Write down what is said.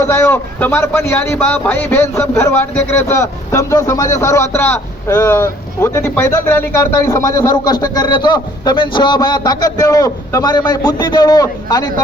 जायो, तमार पण याडी बा, भाई भेन सब घर वाट देखरे छ। तम जो समाजे सारू अतरा होतेती पैदल रॅली काढतानी समाजे सारू कष्ट कररे छो, तमेन सेवा भाया ताकद देणो, तमारे माई बुद्धि देणो आणि।